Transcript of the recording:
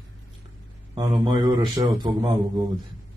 Ono, moj Uroš, evo tvog malog ovde.